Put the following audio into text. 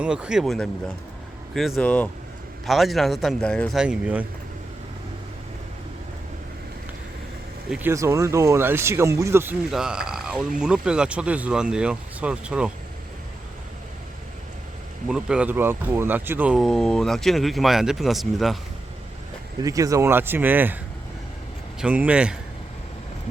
뭔가 크게 보인답니다. 그래서 바가지를 안 샀답니다, 사장님이요. 이렇게 해서 오늘도 날씨가 무지 덥습니다. 오늘 문어배가 초도에서 들어왔네요. 서로 문어배가 들어왔고 낚시는 그렇게 많이 안 잡힌 것 같습니다. 이렇게 해서 오늘 아침에 경매.